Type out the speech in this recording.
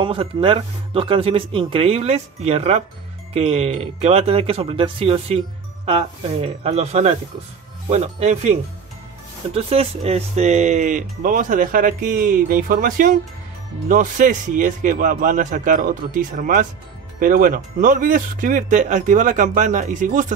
Vamos a tener dos canciones increíbles y el rap que va a tener que sorprender sí o sí a los fanáticos. Bueno, en fin. Entonces, vamos a dejar aquí la información. No sé si es que van a sacar otro teaser más. Pero bueno, no olvides suscribirte, activar la campana y si gustas.